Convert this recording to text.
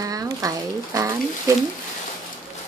6, 7, 8, 9.